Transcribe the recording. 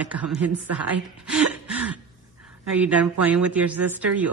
Come inside. Are you done playing with your sister? You